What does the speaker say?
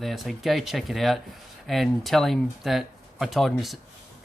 There, so go check it out and tell him that I told him to.